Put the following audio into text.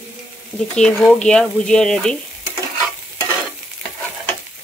देखिए हो गया भुजिया रेडी।